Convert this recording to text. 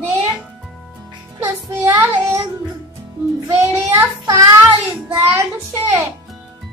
They prefer in various size and shape.